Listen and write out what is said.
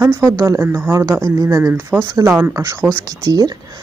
هنفضل النهاردة اننا ننفصل عن أشخاص كتير.